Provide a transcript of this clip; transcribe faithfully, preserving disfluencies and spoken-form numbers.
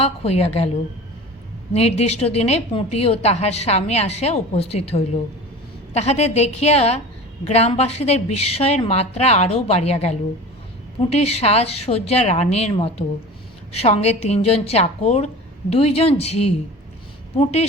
হইয়া গেল। নির্দিষ্ট দিনে পুঁটি ও তাহার স্বামী আসিয়া উপস্থিত হইল। তাহাদের দেখিয়া গ্রামবাসীদের বিস্ময়ের মাত্রা আরও বাড়িয়া গেল। পুঁটির সাজসজ্জা রানীর মতো, সঙ্গে তিনজন চাকর, দুইজন ঝি। পুঁটির।